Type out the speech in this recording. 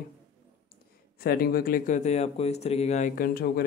Setting पर click करते ही आपको इस तरीके का आइकन शो करेगा।